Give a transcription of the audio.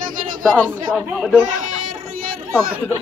Sa ang, sa ang, aduh. Ang sudah.